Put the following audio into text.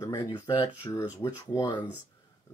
The manufacturers, which ones